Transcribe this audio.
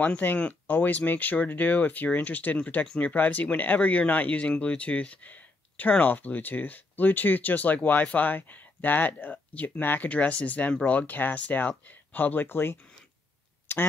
One thing always make sure to do if you're interested in protecting your privacy, whenever you're not using Bluetooth, turn off Bluetooth. Bluetooth, just like Wi-Fi, that MAC address is then broadcast out publicly.